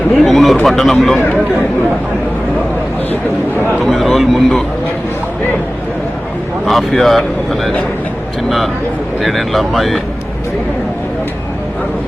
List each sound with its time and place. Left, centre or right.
0.3 s speech: centre
3.8 s speech: centre
6.7 s speech: centre